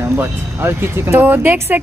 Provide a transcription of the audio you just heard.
बस और किसी के तो देख सकते।